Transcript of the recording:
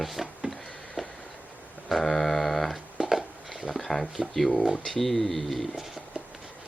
ราคาอังกฤษอยู่ที่